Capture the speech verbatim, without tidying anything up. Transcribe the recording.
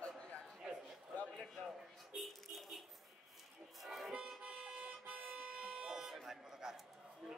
দাও প্লেট দাও।